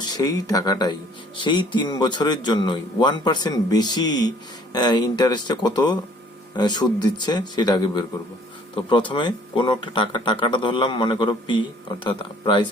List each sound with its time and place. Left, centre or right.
0.0 s speech: centre